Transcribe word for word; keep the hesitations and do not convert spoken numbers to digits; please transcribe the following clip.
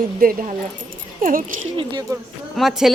দে ঢালা ভিডিও করবো। আমার ছেলে।